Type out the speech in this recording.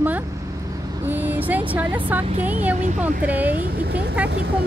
E, gente, olha só quem eu encontrei e quem tá aqui comigo.